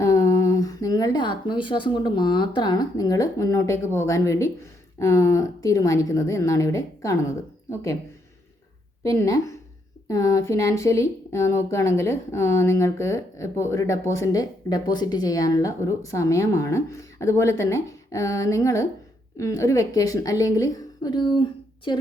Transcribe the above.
നിങ്ങളുടെ ആത്മവിശ്വാസം കൊണ്ട് മാത്രമാണ് നിങ്ങൾ മുന്നോട്ടേക്ക് പോകാൻ വേണ്ടി തീരുമാനിക്കുന്നത് എന്നാണ് ഇവിടെ കാണുന്നത്. ഓക്കെ, പിന്നെ ഫിനാൻഷ്യലി നോക്കുകയാണെങ്കിൽ നിങ്ങൾക്ക് ഇപ്പോൾ ഒരു ഡെപ്പോസിറ്റ് ചെയ്യാനുള്ള ഒരു സമയമാണ്. അതുപോലെ തന്നെ നിങ്ങൾ ഒരു വെക്കേഷൻ അല്ലെങ്കിൽ ഒരു ചെറിയ.